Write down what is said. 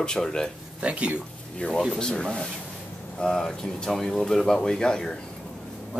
Roadshow today. Thank you. You're welcome, sir. Very much. Can you tell me a little bit about what you got here?